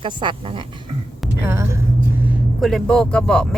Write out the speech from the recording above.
กษัตริย์นั่นแหละ เออ คุณเลมโบก็บอก